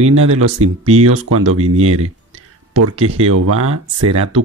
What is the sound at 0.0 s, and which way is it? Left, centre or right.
Speech, right.